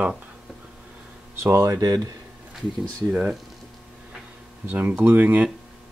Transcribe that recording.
Up. So all I did, if you can see that, is I'm gluing it.